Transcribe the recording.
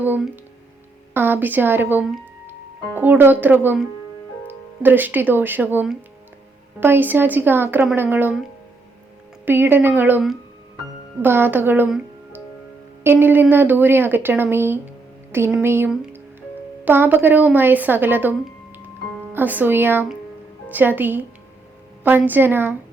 ആഭിചാരവും കൂടോത്രവും ദൃഷ്ടിദോഷവും പൈശാചിക ആക്രമണങ്ങളും പീഡനങ്ങളും ബാധകളും എന്നിൽ നിന്ന് ദൂരെ അകറ്റണമേ. തിന്മയും പാപകരവുമായ സകലതും അസൂയ, ചതി, വഞ്ചന.